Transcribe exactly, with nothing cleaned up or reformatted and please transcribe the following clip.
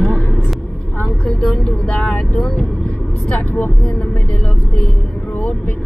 Uncle, don't do that. Don't start walking in the middle of the road.